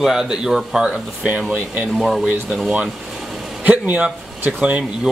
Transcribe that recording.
Glad that you're part of the family in more ways than one. Hit me up to claim your